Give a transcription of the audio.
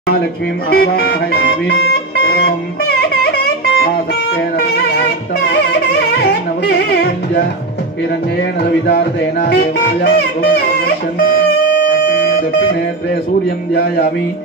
లక్ష్మీం ఆవాహయామి. ఓం ఆసక్తేన హిరణ్యేన సవితార్థేన దేవాయ దక్షిణేత్రే సూర్యం ధ్యాయామి.